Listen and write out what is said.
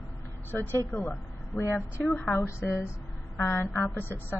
So take a look. We have two houses on opposite sides.